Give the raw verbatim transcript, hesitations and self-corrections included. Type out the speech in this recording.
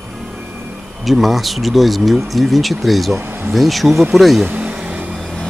De março de dois mil e vinte e três, ó. Vem chuva por aí, ó.